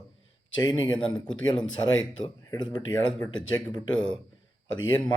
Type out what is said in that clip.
ಚೈನಿಗೆ ನನ್ನ ಕುತ್ತಿಗೆಲಿ ಒಂದು ಸರ ಇತ್ತು, ಹಿಡಿದ್ಬಿಟ್ಟು ಎಳೆದ್ಬಿಟ್ಟು ಜಗ್ಗಿಬಿಟ್ಟು ಅದು ಏನು.